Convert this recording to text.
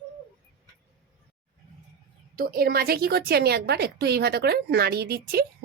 তো এর মাঝে কি করছি, আমি একবার একটু এইভাবে করে নাড়িয়ে দিচ্ছি।